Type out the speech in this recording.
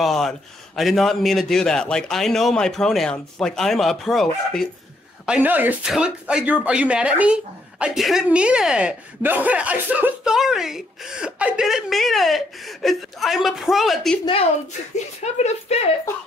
God, I did not mean to do that. Like, I know my pronouns. Like, I'm a pro. I know, you're so, are you mad at me? I didn't mean it. No, I'm so sorry. I didn't mean it. I'm a pro at these nouns. He's having a fit.